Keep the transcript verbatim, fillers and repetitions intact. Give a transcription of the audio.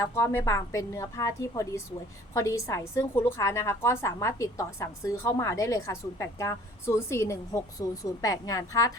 แล้วก็ไม่บางเป็นเนื้อผ้าที่พอดีสวย พอดีใส่ซึ่งคุณลูกค้านะคะ ก็สามารถติดต่อสั่งซื้อเข้ามาได้เลยค่ะ ศูนย์ แปด เก้า ศูนย์ สี่ หนึ่ง หก ศูนย์ ศูนย์ แปด งานผ้า